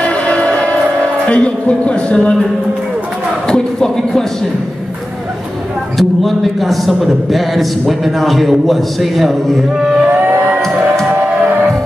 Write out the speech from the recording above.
Hey, yo, quick question, London. Quick fucking question. Do London got some of the baddest women out here or what? Say hell yeah.